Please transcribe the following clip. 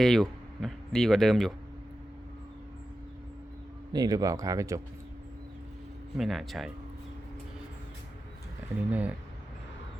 อยู่นะดีกว่าเดิมอยู่ นี่หรือเปล่าขากระจก ไม่น่าใช่ อันนี้แน่